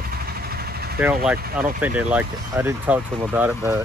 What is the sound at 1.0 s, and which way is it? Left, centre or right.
Speech, centre.